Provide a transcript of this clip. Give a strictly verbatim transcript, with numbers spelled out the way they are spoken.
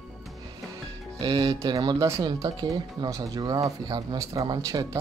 Eh, tenemos la cinta que nos ayuda a fijar nuestra mancheta.